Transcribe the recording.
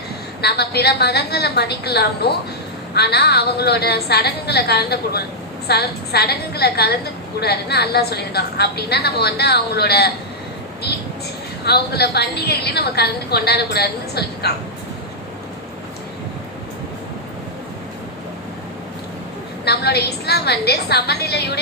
நம்ம பிற மதங்களை மதிக்கலாம்னு, ஆனால் அவங்களோட சடங்குகளை கலந்து கூடாதுன்னு அல்லாஹ் சொல்லியிருக்கான். அப்படின்னா நம்ம வந்து அவங்கள பண்டிகைகளையும் நம்ம கலந்து கொண்டாடக்கூடாதுன்னு சொல்லியிருக்கான். நம்மளோட இஸ்லாம் வந்து சமநிலையோட.